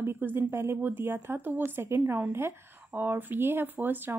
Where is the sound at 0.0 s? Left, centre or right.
Right.